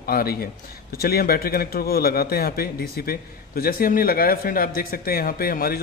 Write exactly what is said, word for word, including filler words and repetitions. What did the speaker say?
आ रही है। तो चलिए हम बैटरी कनेक्टर को लगाते हैं यहाँ पे डी सी पे। तो जैसे हमने लगाया फ्रेंड, आप देख सकते हैं यहाँ पे हमारी जो